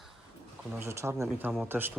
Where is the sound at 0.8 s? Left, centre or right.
Right.